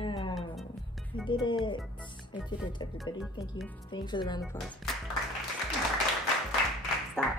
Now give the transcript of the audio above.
I did it. I did it, everybody. Thank you. Thank you for the round of applause. Stop.